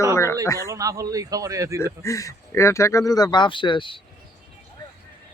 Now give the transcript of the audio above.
বলো না বললেই খবর হয়ে দিল। এটা ঠেকনা দিলে তো বাপ শেষ।